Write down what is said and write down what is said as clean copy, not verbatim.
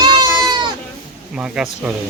মা কাজ করে।